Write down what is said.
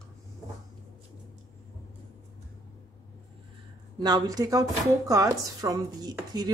Now we'll take out 4 cards from the ethereal